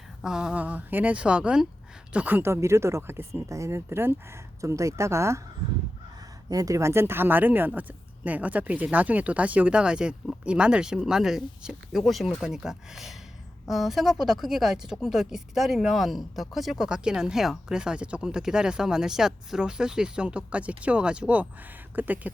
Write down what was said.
얘네 수확은 조금 더 미루도록 하겠습니다. 얘네들은 좀 더 있다가 얘네들이 완전 다 마르면 어차피 이제 나중에 또 다시 여기다가 이제 이 마늘 요거 심을 거니까 생각보다 크기가 이제 조금 더 기다리면 더 커질 것 같기는 해요. 그래서 이제 조금 더 기다려서 마늘 씨앗으로 쓸 수 있을 정도까지 키워가지고 그때.